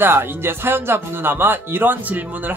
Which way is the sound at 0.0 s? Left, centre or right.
Right.